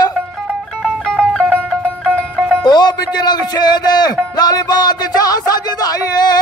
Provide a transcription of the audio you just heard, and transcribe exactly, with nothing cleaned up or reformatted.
ओ बिच रक्शे दे लाल बादशाह सजदा।